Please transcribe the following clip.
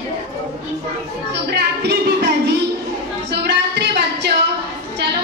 शुभ रात्रि पिताजी। शुभ रात्रि बच्चों। चलो।